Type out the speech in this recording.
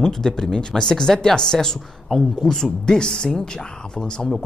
Muito deprimente, mas se você quiser ter acesso a um curso decente, vou lançar o meu